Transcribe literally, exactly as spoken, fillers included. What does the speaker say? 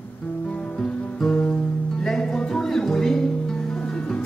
La encontró en el bulín.